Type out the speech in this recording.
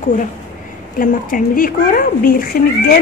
كورة. لما بتعمليه كورة بيلخمك جامد.